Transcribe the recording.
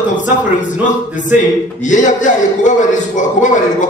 Of suffering is not the same. Iyo yabyaye kubabarirwa.